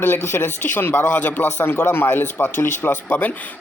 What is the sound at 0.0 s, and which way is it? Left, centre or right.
Speech, left.